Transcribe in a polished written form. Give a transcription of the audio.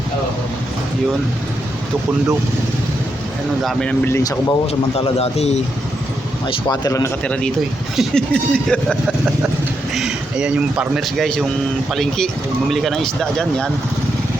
Oo. Yun. Tukundo. Ano, dami ng building sa Cubao. Samantala dati, mga squatter lang nakatira dito eh. Ayan yung farmers guys, yung palengke. Kung bumili ka ng isda dyan, yan.